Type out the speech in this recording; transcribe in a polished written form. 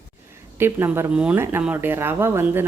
tip number 3, நம்மளுடைய ரவை வந்து